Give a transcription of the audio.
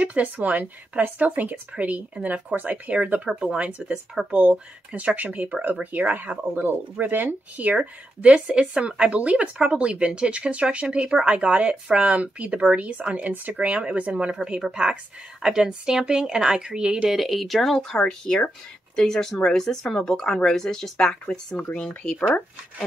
This one, but I still think it's pretty. And then of course I paired the purple lines with this purple construction paper over here. I have a little ribbon here. This is some, I believe it's probably vintage construction paper. I got it from Feed the Birdies on Instagram. It was in one of her paper packs. I've done stamping and I created a journal card here. These are some roses from a book on roses, just backed with some green paper. And